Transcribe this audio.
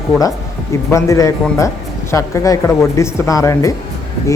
కూడా ఇబ్బంది లేకుండా చక్కగా ఇక్కడ వడ్డిస్తున్నారండి.